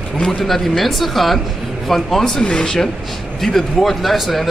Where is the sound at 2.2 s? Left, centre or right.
Left.